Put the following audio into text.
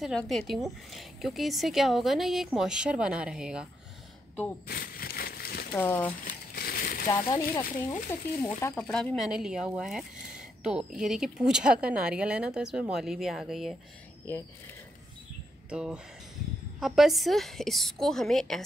रख देती हूँ, क्योंकि इससे क्या होगा ना, ये एक मॉइस्चर बना रहेगा। तो ज़्यादा नहीं रख रही हूँ क्योंकि मोटा कपड़ा भी मैंने लिया हुआ है। तो ये देखिए पूजा का नारियल है ना, तो इसमें मौली भी आ गई है ये। तो अब बस इसको हमें।